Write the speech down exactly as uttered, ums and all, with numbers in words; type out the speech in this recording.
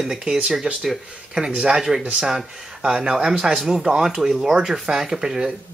In the case here, just to kind of exaggerate the sound. Uh, now M S I has moved on to a larger fan compared to